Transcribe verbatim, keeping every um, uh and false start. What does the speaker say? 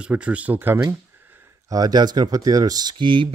Which are still coming. Uh, Dad's gonna put the other ski.